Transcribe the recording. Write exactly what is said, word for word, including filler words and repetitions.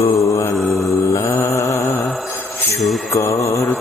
আল্লাহ, শুকর।